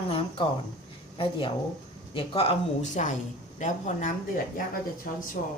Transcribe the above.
น้ำก่อน แล้วเดี๋ยวก็เอาหมูใส่ แล้วพอน้ำเดือดย่าก็จะช้อนซอ